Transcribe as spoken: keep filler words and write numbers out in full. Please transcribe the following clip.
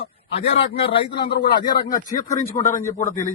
అదే రకంగా రైతులందరూ కూడా అదే రకంగా చీత్కరించుకుంటారని చెప్పి కూడా తెలియ.